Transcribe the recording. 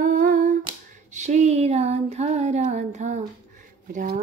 Shri Radha Radha.